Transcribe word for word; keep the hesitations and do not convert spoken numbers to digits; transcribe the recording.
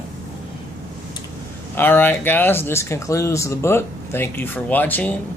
Alright guys, this concludes the book. Thank you for watching.